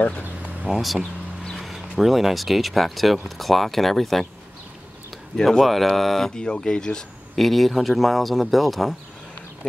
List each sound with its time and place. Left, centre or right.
0.0 s speech: left
0.7 s speech: centre
5.3 s speech: centre
7.3 s speech: centre